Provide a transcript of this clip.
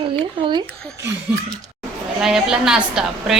बघूया बघूया. आहे आपला नाश्ता, ब्रेड.